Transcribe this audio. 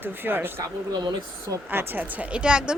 Viewers. কাপড়গুলো অনেক soft. আচ্ছা আচ্ছা, এটা একদম।